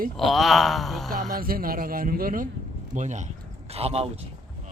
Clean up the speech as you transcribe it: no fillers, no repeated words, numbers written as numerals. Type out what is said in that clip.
와. 요 까만색 날아가는 거는 뭐냐? 가마우지.